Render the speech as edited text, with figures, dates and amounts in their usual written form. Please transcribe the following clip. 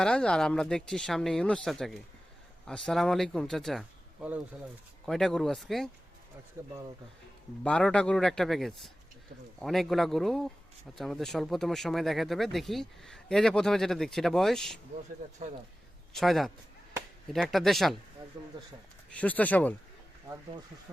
আর আমরা দেখছি সামনে ইউনুস চাচাকে। আসসালামু আলাইকুম চাচা। ওয়ালাইকুম সালাম। কয়টা গরু আজকে? আজকে 12টা। 12টা গরুর একটা প্যাকেজ, অনেকগুলা গরু। আচ্ছা, আমাদের স্বল্পতম সময় দেখাতে হবে। দেখি, এই যে প্রথমে যেটা দেখছি, এটা বয়স? বয়স এটা 6 দাঁত। 6 দাঁত। এটা একটা দেশাল। একদম দেশাল। সুস্থ সবল। একদম সুস্থ।